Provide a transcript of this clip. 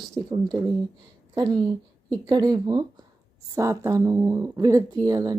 ఉంటుంది. కానీ ఇక్కడేమో సాతాను విడతీయాలని.